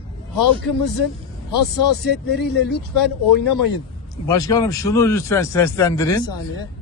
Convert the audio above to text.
Halkımızın hassasiyetleriyle lütfen oynamayın. Başkanım, şunu lütfen seslendirin. Bir saniye.